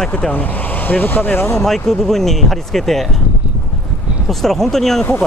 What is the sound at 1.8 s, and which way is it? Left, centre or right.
Speech, centre.